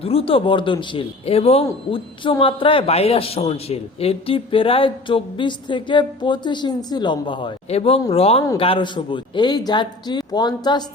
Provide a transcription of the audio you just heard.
দ্রুত বর্ধনশীল এবং উচ্চ মাত্রায় ভাইরাস সহনশীল। এটি প্রায় 24 থেকে 25 ইঞ্চি লম্বা হয় এবং রং গাঢ় সবুজ। এই জাতটি 50।